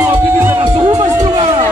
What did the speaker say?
Sukuma.